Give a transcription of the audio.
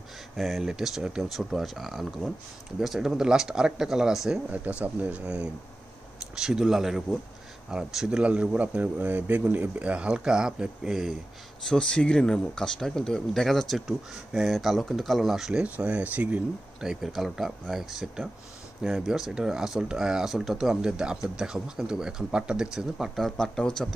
Latest, একদম ছোটো uncommon. Viewers, এটার মধ্যে লাস্ট আরেকটা কালার আছে, একটা আছে আপনার সিঁদুর লালের উপর। আর সিঁদুর লালের উপর আপনার বেগুনি হালকা আপনার সো সি গ্রিনের কাজটা কিন্তু দেখা যাচ্ছে একটু কালো, কিন্তু কালো না, আসলে সি গ্রিন টাইপের কালোটা সেটটা। ভিউয়ার্স, এটার আসলটা তো আপনাদের দেখাবো, কিন্তু এখন পাটটা দেখছেন, পাটটা হচ্ছে আপনার।